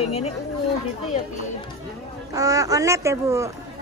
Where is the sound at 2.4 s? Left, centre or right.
Centre.